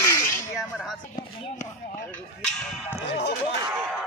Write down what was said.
हमर हाथ।